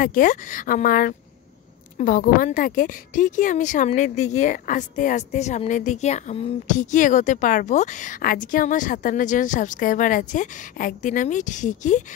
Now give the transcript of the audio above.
থাকে, আমার ভগবান থাকে, ঠিকই আমি সামনের দিকে আস্তে আস্তে সামনের দিকে ঠিকই এগোতে পারবো। আজকে আমার 57 জন সাবস্ক্রাইবার আছে, একদিন আমি ঠিকই।